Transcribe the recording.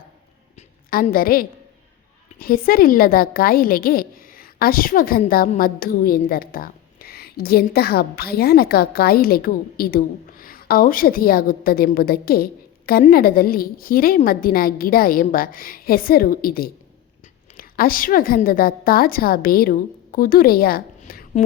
ಅಂದರೆ ಹೆಸರಿಲ್ಲದ ಕಾಯಿಲೆಗೆ ಅಶ್ವಗಂಧ ಮದ್ದು ಎಂದರ್ಥ. ಎಂತಹ ಭಯಾನಕ ಕಾಯಿಲೆಗೂ ಇದು ಔಷಧಿಯಾಗುತ್ತದೆಂಬುದಕ್ಕೆ ಕನ್ನಡದಲ್ಲಿ ಹಿರೇಮದ್ದಿನ ಗಿಡ ಎಂಬ ಹೆಸರು ಇದೆ. ಅಶ್ವಗಂಧದ ತಾಜಾ ಬೇರು ಕುದುರೆಯ.